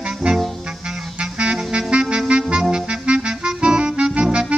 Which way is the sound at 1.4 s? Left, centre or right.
Right.